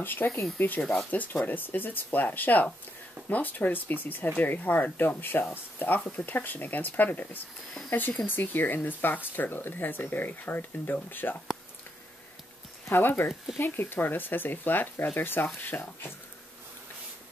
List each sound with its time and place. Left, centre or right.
0.0 s speech: left
8.3 s speech: left
12.9 s speech: left